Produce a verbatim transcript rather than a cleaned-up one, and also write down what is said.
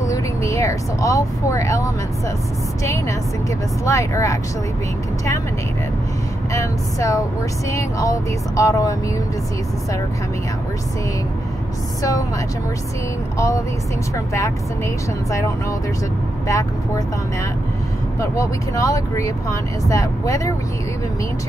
Polluting the air. So all four elements that sustain us and give us light are actually being contaminated. And so we're seeing all of these autoimmune diseases that are coming out. We're seeing so much, and we're seeing all of these things from vaccinations. I don't know, there's a back and forth on that. But what we can all agree upon is that whether you even mean to